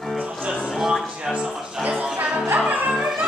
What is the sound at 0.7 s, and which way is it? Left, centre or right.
Music, centre.